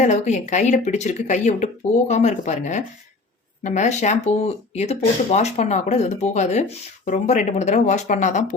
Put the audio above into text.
அளவுக்கு என் கையில் பிடிச்சிருக்கு, கையை விட்டு போகாமல் இருக்கு பாருங்க. நம்ம ஷாம்பு எது போட்டு வாஷ் பண்ணால் கூட அது வந்து போகாது. ரொம்ப 2-3 தடவை வாஷ் பண்ணால் தான்.